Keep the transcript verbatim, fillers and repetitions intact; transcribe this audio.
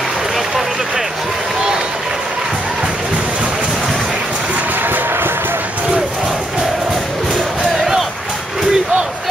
Up front on the pitch.